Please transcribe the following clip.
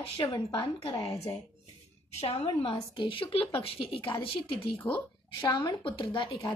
श्रवणपान कराया जाए। श्रावण मास के शुक्ल पक्ष की एकादशी तिथि को श्रावण पुत्रदा एकादशी।